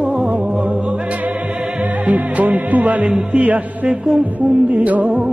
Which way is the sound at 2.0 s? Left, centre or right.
Right.